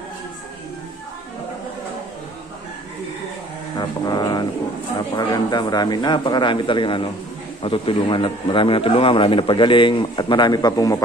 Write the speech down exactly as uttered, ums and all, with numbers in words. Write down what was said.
Napaka, ano po, napakaganda, marami, napakarami talagang ano, matutulungan at marami natulungan, marami napagaling, at marami pa pong mapagaling.